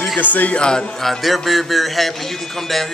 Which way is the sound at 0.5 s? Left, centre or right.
Left.